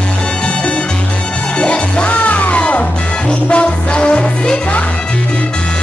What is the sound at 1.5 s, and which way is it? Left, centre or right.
Music, left.